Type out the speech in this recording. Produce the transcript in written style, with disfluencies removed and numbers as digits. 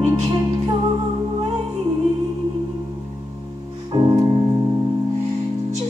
It can't go away.